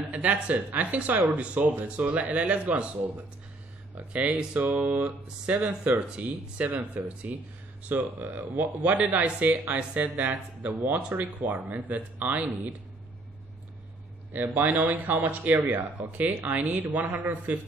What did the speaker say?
That's it. I think so. I already solved it. So let's go and solve it. Okay, so 730. So what did I say? I said that the water requirement that I need, by knowing how much area, okay, I need 150.